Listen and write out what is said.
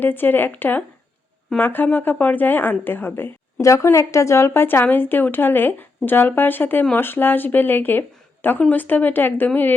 চেড়ে একটা মাখা মাখা পর্যায়ে আনতে হবে। যখন একটা জলপাই চামচ দিয়ে উঠালে জলপাইয়ের সাথে মশলা আসবে লেগে, তখন বুঝতে হবে এটা একদমই।